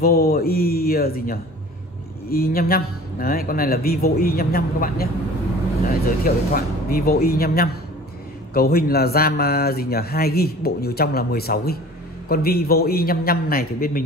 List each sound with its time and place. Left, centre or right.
0.0 s speech: left